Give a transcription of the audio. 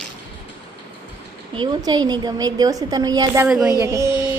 એવું ચાઈ નહીં ગમે. એક દિવસ તને યાદ આવે ગઈ કે.